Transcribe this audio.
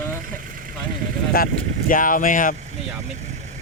ตัดยาวไหมครับ ไม่ยาวเม็ด